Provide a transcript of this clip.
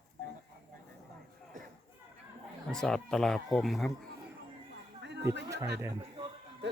ปราสาทตลาพรมครับ ติดชายแดน